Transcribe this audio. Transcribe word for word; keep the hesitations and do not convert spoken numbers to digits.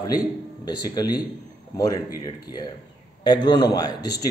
Basically Mauryan period की है। एग्रोनोमाई district.